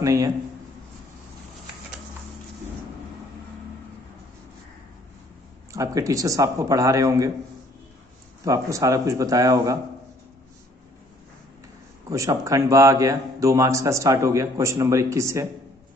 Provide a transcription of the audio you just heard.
नहीं है। आपके टीचर्स आपको पढ़ा रहे होंगे तो आपको सारा कुछ बताया होगा। क्वेश्चन अब खंड बा आ गया, 2 मार्क्स का स्टार्ट हो गया क्वेश्चन नंबर 21 से।